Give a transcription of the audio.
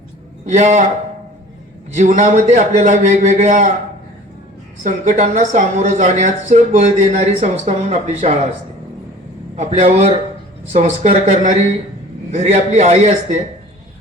या जीवनामध्ये आपल्याला वेगवेगळ्या संकटांना सामोरं जाण्याचं बळ देणारी संस्था म्हणून आपली शाळा असते. आपल्यावर संस्कार करणारी घरी आपली आई असते.